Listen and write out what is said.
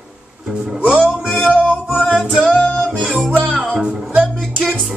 Roll me over and turn me around. Let me keep.